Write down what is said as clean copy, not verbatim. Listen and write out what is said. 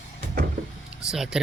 So.